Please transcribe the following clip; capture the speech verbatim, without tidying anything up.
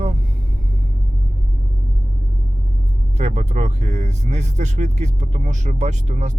Треба трохи знизити швидкість, тому що, бачите, у нас.